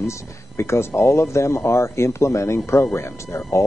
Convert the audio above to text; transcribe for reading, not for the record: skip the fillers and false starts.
Because all of them are implementing programs. They're all